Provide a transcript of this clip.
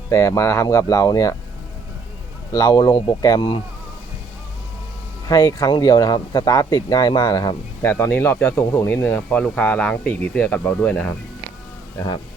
แต่มาทำกับเราเนี่ย เราลงโปรแกรม ให้ครั้งเดียวนะครับ สตาร์ทติดง่ายมากนะครับ แต่ตอนนี้รอบจะสูงสูงนิดนึงเพราะลูกค้าล้างปีกผีเสื้อกับเราด้วยนะครับ